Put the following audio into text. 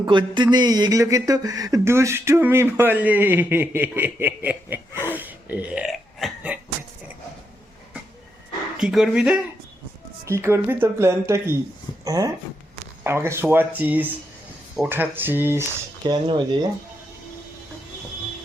করতে নেই, এগুলোকে তো দুষ্টুমি বলে। কি করবি রে, কি করবি? তোর প্ল্যানটা কি? হ্যাঁ, আমাকে শোয়াচ্ছিস, ওঠাচ্ছিস কেন রে?